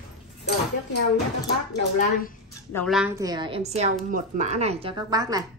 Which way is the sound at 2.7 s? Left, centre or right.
Centre.